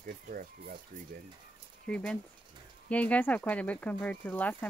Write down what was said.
Good for us. We got 3 bins. 3 bins? Yeah, you guys have quite a bit compared to the last time.